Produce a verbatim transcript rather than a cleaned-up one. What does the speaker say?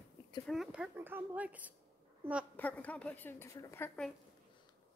Different apartment complex. Not apartment complex, a different apartment.